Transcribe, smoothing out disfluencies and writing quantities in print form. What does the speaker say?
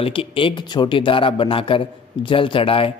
बल्कि एक छोटी धारा बनाकर जल चढ़ाए।